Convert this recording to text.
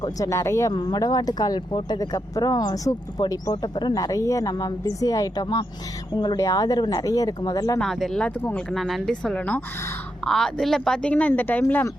கொஞ்சம் நிறைய முடவாட்டுக்கால் போட்டதுக்கப்புறம் சூப்பு பொடி போட்டப்புறம் நிறைய நம்ம பிஸி ஆகிட்டோமா. உங்களுடைய ஆதரவு நிறைய இருக்குது. முதல்ல நான் அது எல்லாத்துக்கும் உங்களுக்கு நான் நன்றி சொல்லணும். அதில் பார்த்திங்கன்னா இந்த டைமில்.